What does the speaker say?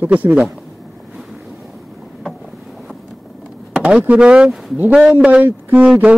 좋겠습니다. 바이크를 무거운 바이크 경우.